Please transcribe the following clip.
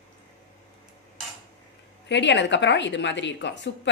Ready ஆனதுக்கப்புறம் இது மாதிரி இருக்கும். சூப்பர்.